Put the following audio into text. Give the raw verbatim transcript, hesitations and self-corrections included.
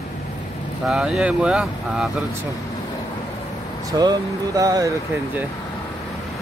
자, 얘 뭐야? 아, 그렇죠. 전부 다 이렇게 이제.